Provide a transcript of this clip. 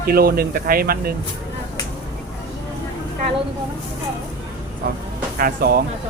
กิโลหนึ่งตะไคร้มัดหนึ่ง กาโลนึงพอไหม อ๋อขาสอง